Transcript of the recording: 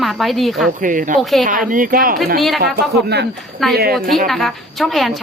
มาดไว้ดีค่ะ โอเคนะ โอเคค่ะ ท้ายนี้ก็ คลิปนี้นะคะ ก็ขอบคุณนายโพธินะคะ ช่องแอน